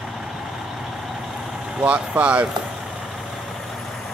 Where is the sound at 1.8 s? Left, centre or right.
Right.